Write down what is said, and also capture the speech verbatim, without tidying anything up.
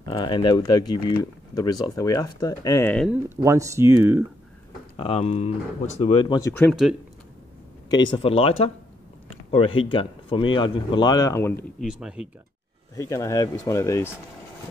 Uh, and that will, they'll give you the results that we're after. And once you, um, what's the word? Once you crimped it, get yourself a lighter or a heat gun. For me, I don't have a lighter, I'm gonna use my heat gun. The heat gun I have is one of these.